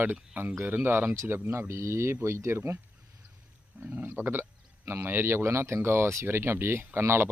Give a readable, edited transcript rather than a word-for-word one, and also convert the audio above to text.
அங்கேருந்து ஆரம்பிச்சது அப்படின்னா அப்படியே போய்கிட்டே இருக்கும். பக்கத்தில் நம்ம ஏரியாக்குள்ளேனா தென்காசி வரைக்கும் அப்படியே கண்ணால்.